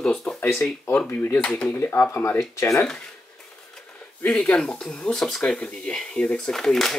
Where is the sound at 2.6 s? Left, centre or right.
Left.